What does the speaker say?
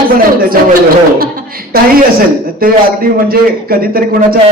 पण आहेत त्याच्यामध्ये. हो, काही असेल ते अगदी म्हणजे कधीतरी कोणाच्या.